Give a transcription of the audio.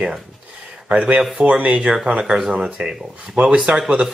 All right, we have four major arcana cards on the table. Well, we start with the